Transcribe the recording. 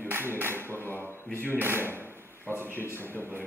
Opinie referitor la viziunea mea față de ceea ce se întâmplă în.